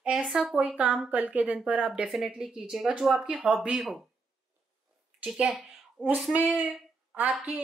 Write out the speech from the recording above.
ऐसा कोई काम कल के दिन पर आप डेफिनेटली कीजिएगा जो आपकी हॉबी हो, ठीक है, उसमें आपकी।